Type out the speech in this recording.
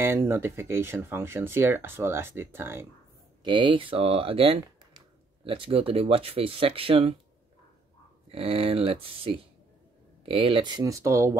And notification functions here, as well as the time. Okay, so again, let's go to the Watchface section and let's see. Okay, let's install